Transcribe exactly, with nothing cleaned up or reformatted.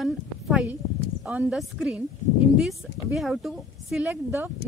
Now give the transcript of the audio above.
One file on the screen. In this we have to select the